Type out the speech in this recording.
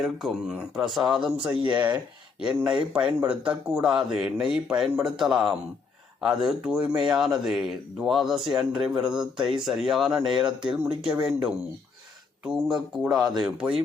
இருக்கும். பிரசாதம் செய்ய எண்ணெய் பயன்படுத்தக்கூடாது. நெய் பயன்படுத்தலாம். அது தூய்மையானது. துவாதசி அன்று விரதத்தை சரியான நேரத்தில் முடிக்க வேண்டும். தூங்கக்கூடாது. பொய்.